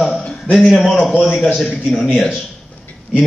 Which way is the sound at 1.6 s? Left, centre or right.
Left.